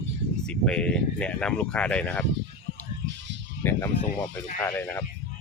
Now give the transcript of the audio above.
สิไปแนะนำลูกค้าได้นะครับ แนะนำส่งมอบให้ลูกค้าได้นะครับ